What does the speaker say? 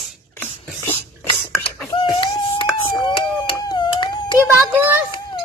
Ih, bagus.